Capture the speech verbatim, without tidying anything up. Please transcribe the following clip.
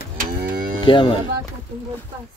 ¿Qué amor? La vaca tumbó el pasto.